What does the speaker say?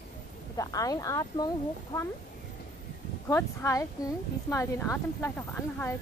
Mit der Einatmung hochkommen, kurz halten, diesmal den Atem vielleicht auch anhalten.